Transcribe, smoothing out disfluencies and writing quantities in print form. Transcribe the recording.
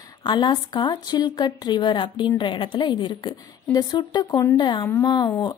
Alaska Chilcot river அப்படின்ற இடத்துல இது இருக்குது. இந்த சுட்டு கொண்ட அம்மா.